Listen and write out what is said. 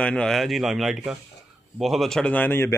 आया है जी लाइमलाइट का, बहुत अच्छा डिज़ाइन है ये।